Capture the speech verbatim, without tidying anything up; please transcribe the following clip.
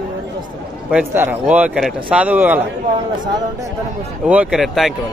పెంచుతారా? Okay right, సాధువు. Okay right, thank you.